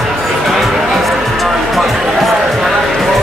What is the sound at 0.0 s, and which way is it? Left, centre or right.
Music, centre.